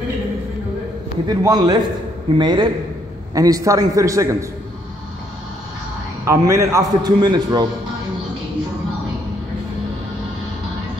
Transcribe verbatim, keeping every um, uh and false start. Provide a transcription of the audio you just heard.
He did one lift, he made it, and he's starting thirty seconds. A minute after two minutes, bro.